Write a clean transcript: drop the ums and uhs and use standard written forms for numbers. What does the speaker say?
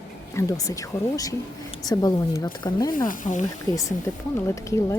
Досить хороший. Це балоніва тканина, легкий синтепон, але такий.